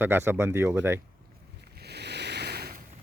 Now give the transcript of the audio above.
સગા સંબંધીઓ બધાય.